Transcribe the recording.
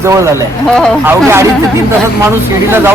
जवळ झालंय. हो. अवघ्या 2.5 ते 3 तासात माणूस शिर्डीला जाऊ.